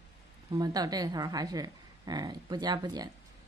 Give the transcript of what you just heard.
我们到这个头还是不加不减。